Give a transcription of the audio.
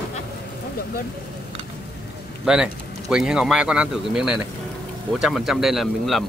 Đây này, Quỳnh hay Ngọc Mai con ăn thử cái miếng này này. Bố 100% đây là miếng lầm.